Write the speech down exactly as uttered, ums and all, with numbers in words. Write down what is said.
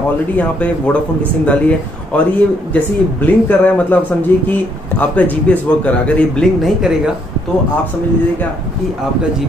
Already यहाँ पे Vodafone की सिम डाली है और ये जैसे ये ब्लिंक कर रहा है, मतलब समझिए कि आपका G P S work कर रहा है। अगर ये ब्लिंक नहीं करेगा तो आप समझ लीजिएगा कि आपका जी।